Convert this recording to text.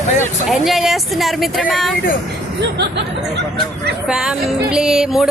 Enjoy చేస్తున్నారు మిత్రమా. Family 3.